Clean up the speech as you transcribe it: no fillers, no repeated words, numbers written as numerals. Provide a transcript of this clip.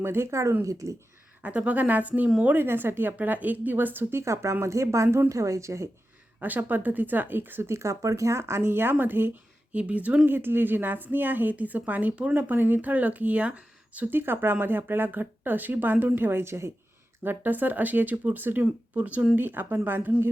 मध्ये काढून घेतली. आता बघा, नाचणी मोड येण्यासाठी आपल्याला एक दिवस सुती कापडामध्ये बांधून ठेवायची आहे. अशा पद्धतीचा एक सुती कापड घ्या आणि यामध्ये ही भिजवून घेतलेली जी नाचणी आहे तिचं पाणी पूर्णपणे निथळलं की या सुती कापडामध्ये आपल्याला घट्ट अशी बांधून ठेवायची आहे. घट्टसर अशी याची पुरचुंडी आपण बांधून घेऊ.